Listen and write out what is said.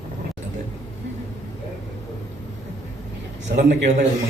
ಅದೇ ಸಡನ್ ಕೇಳಿದಾಗ ಅದು.